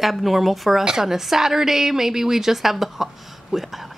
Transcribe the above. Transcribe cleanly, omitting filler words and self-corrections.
Abnormal for us on a Saturday. Maybe we just have the